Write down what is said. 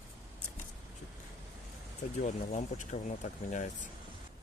Це діодна лампочка, вона так міняється.